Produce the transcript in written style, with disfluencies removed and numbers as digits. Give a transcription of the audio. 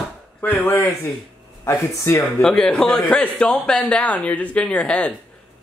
Wait, where is he? I could see him, dude. Okay, hold on, Chris, don't bend down. You're just getting your head.